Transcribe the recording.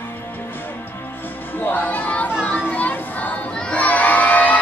What a wonderful world.